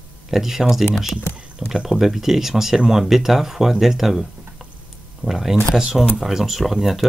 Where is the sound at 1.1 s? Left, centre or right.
Left.